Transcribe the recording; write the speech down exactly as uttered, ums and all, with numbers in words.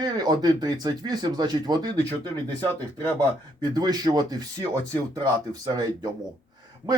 один тридцять вісім, значить, в одну цілу чотири десятих треба підвищувати всі оці втрати в середньому. Ми